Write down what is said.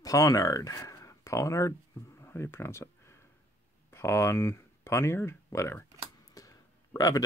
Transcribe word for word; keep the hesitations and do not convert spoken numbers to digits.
Pawniard. Pawniard? How do you pronounce it? Pawn... Pawniard? Whatever. Rapidash.